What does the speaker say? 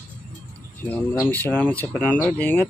So maraming salamat sa panonood. Ingat.